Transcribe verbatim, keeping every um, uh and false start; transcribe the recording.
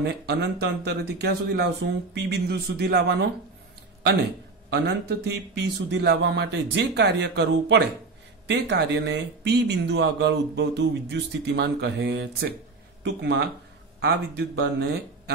અને અનંત અંતરેથી ક્યાં સુધી લાવશું? પી બિંદુ સુધી લાવવાનો. અને અનંતથી પી સુધી લાવવા માટે જે કાર્ય કરવું પડે તે કાર્યને પી બિંદુ આગળ ઉદ્ભવતું વિદ્યુત સ્થિતિમાન કહે છે. ટૂંકમાં આ વિદ્યુત ભારને.